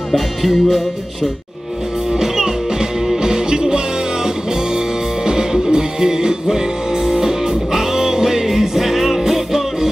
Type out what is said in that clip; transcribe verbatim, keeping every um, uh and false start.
Back pew of the church. Come on! She's a wild one, wicked way, always out for fun.